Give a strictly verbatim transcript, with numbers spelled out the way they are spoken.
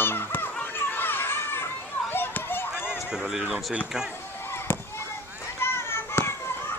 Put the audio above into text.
Spelar Liridon Silka.